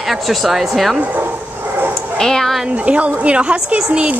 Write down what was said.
Exercise him. And he'll, you know, Huskies need